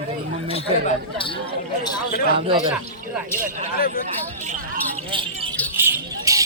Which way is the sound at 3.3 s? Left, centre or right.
Right.